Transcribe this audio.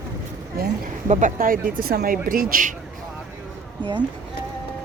Yan. Baba tayo dito sa may bridge. Yan.